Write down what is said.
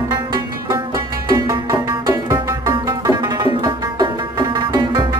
(no speech)